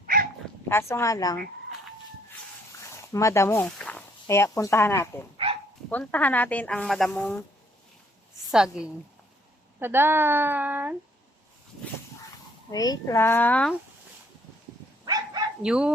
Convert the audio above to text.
Kaso nga lang, madamo. Kaya puntahan natin. Puntahan natin ang madamong saging. Tadan! Wait lang. Yun.